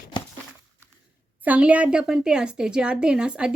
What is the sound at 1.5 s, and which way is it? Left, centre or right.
A woman's voice, right.